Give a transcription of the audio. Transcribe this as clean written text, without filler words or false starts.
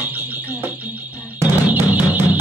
時間。